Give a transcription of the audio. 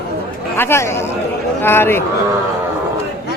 আচ্ছা, আরে।